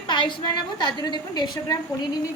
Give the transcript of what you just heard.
পায়েস বানাবো, তার জন্য দেখুন 150 গ্রাম পনির নিয়ে।